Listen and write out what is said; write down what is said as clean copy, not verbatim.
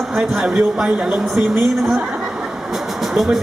ใครถ่ายวิดีโอไปอย่าลงซีนนี้นะครับ ลงไป